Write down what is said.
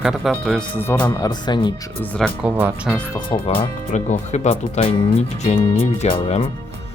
Karta to jest Zoran Arsenić z Rakowa Częstochowa, którego chyba tutaj nigdzie nie widziałem.